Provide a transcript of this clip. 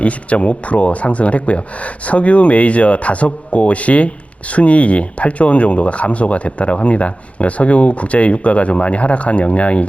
20.5% 상승을 했고요. 석유 메이저 5곳이 순이익이 8조 원 정도가 감소가 됐다라고 합니다. 석유 국제 유가가 좀 많이 하락한 영향이기.